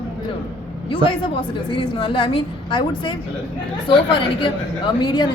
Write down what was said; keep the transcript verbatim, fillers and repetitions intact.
You guys are positive, seriously. നല്ല, I mean, I would say so far എനിക്ക് media.